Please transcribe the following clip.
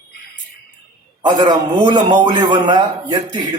ಅದರ ಮೂಲ ಮೌಲ್ಯವನ್ನ ಎತ್ತಿ ಹಿಡಿದು.